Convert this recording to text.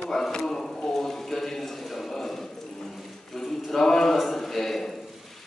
만들어 놓고 느껴지는 점은 요즘 드라마를 봤을 때.